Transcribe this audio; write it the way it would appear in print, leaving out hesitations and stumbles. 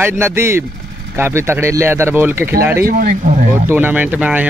नदीम काफी तगड़े leather ball के खिलाड़ी और टूर्नामेंट में आए हैं।